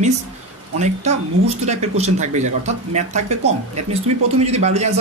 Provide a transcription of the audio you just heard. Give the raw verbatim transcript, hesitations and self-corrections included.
Means অনেকটা মুখস্থ টাইপের কোশ্চেন থাকবে এই জায়গায়, অর্থাৎ ম্যাথ থাকবে কম। That means তুমি প্রথমে যদি বায়োলজি অ্যান্সার।